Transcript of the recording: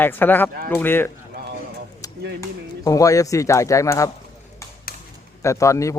กซะแล้วครับลูกนี้ ผมก็ FC จ่ายแก๊งนะครับ แต่ตอนนี้